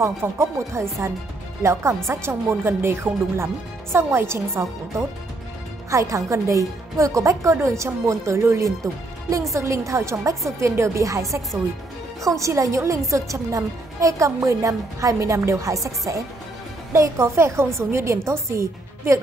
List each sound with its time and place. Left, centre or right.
0.0 s a woman's voice: right
16.9 s a woman's voice: right